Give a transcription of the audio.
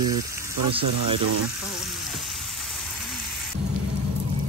But I said hi to him.